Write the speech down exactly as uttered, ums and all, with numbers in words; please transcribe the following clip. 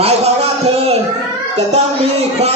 มายความว่าเธอจะต้องมีความ